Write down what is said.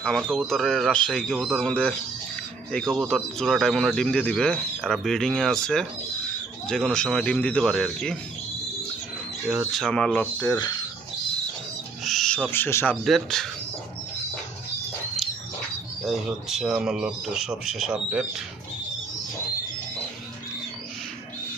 আমার কবুতরের রাজশাহী কবুতরের মধ্যে এই কবুতর জোড়াটাই মনে হয় ডিম দিয়ে দিবে। এরা ব্রিডিংয়ে আছে, যে কোনো সময় ডিম দিতে পারে আর কি। এ হচ্ছে আমার লফটের সবশেষ আপডেট। এই হচ্ছে আমার লফটের সবশেষ আপডেট।